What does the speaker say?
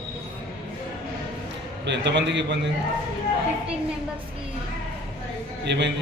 ఇప్పుడు ఎంతమందికి ఇబ్బంది? 15 మెంబర్స్కి. ఏమైంది?